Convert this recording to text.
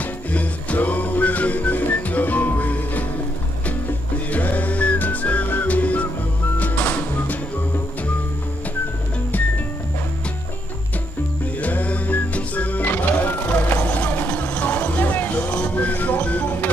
Is blowing in the wind. The answer is blowing in the wind. The answer, my friend, is blowing in.